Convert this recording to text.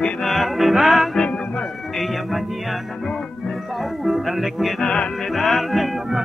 Que dale, dale nomás, que ya mañana no me va. Dale que dale, dale nomás.